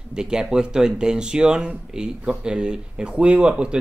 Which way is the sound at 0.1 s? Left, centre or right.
Centre.